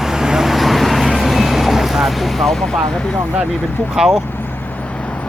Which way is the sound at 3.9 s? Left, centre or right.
Centre.